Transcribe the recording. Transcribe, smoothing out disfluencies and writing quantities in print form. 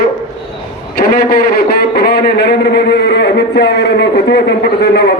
ಕ್ಷಮೆ ಕೋರಬೇಕು. ಪ್ರಧಾನಿ ನರೇಂದ್ರ ಮೋದಿ ಅವರು, ಅಮಿತ್ ಶಾ ಅವರನ್ನು ಸಚಿವ ಸಂಪುಟದಿಂದ.